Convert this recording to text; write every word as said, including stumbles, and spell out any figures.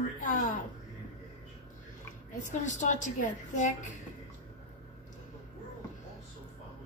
Uh, it's gonna start to get thick.